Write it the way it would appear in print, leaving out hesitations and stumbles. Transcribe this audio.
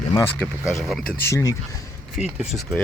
Maskę, pokażę Wam ten silnik. Kwity, wszystko.